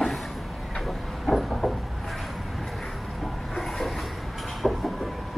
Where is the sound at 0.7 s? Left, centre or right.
Centre.